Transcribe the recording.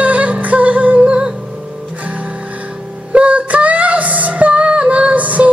の昔話。